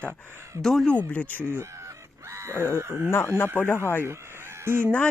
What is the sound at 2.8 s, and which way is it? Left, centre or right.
Speech, right.